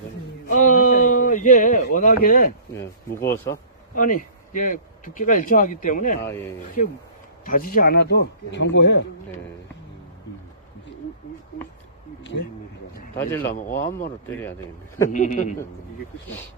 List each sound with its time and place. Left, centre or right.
0.5 s a sound: left
2.7 s speech: centre
3.9 s speech: left
13.1 s speech: centre
13.5 s speech: left
15.1 s speech: left